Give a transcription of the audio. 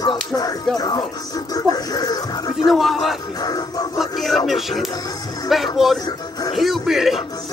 Don't trust the government. Fuck. But you know I like it. Fuck yeah, Michigan. Backwater, hillbilly.